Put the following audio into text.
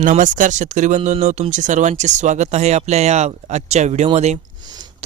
नमस्कार शेतकरी बंधूंनो, तुमचे सर्वांचे स्वागत आहे आपल्या या आजच्या व्हिडिओमध्ये.